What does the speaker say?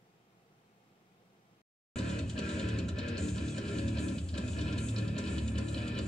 (no speech)